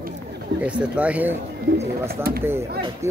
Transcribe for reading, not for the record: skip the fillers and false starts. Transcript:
Este traje bastante atractivo.